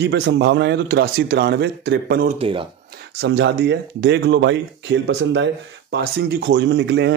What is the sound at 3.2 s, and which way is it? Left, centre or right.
Speech, right.